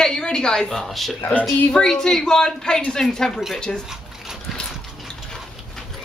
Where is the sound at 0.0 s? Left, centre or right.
Centre.